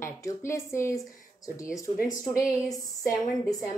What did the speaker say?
At your places. So dear students, today is 7 December.